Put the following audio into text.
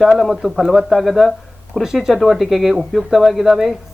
ವಿಶಾಲ ಮತ್ತು ಫಲವತ್ತಾಗದ, ಕೃಷಿ ಚಟುವಟಿಕೆಗೆ ಉಪಯುಕ್ತವಾಗಿದ್ದಾವೆ.